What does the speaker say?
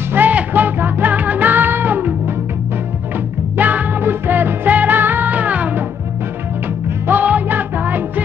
Echo zagra nam, ja mu serce ram, bo ja tańczę.